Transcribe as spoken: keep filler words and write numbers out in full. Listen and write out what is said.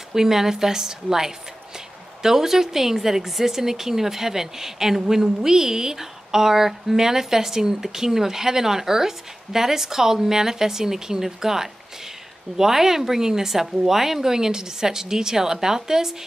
We manifest life. Those are things that exist in the kingdom of heaven. And when we are manifesting the kingdom of heaven on earth, that is called manifesting the kingdom of God. Why I'm bringing this up, why I'm going into such detail about this,